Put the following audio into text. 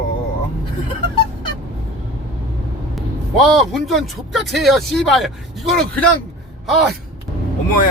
와, 운전 족같이 해요, 씨발. 이거는 그냥 아. 어머야.